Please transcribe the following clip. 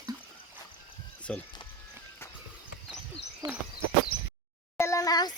चल. त्याला ना.